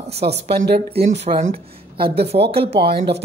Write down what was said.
Suspended in front at the focal point of